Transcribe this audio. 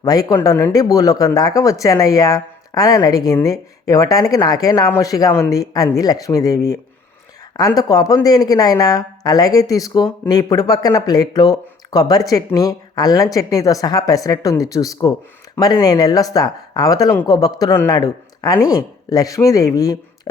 వైకుంఠం నుండి భూలోకం దాకా వచ్చానయ్యా అని అడిగింది. ఇవ్వటానికి నాకే నామోషిగా ఉంది అంది లక్ష్మీదేవి. అంత కోపం దేనికి నాయనా, అలాగే తీసుకో. నీ ఇప్పుడు పక్కన ప్లేట్లో కొబ్బరి చట్నీ, అల్లం చట్నీతో సహా పెసరట్టు ఉంది, చూసుకో. మరి నేను వెళ్ళొస్తా, అవతల ఇంకో భక్తుడు ఉన్నాడు అని లక్ష్మీదేవి.